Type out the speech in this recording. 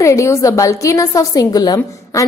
Reduce the bulkiness of cingulum and